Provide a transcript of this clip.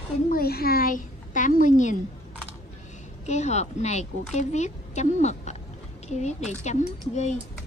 92, 80.000. Cái hộp này của cái viết chấm mực, cái viết để chấm ghi.